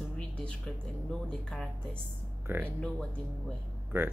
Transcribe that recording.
Read the script and know the characters. Great. And know what they were. Great.